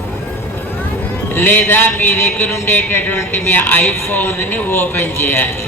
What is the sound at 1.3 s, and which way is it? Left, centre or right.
Speech, left.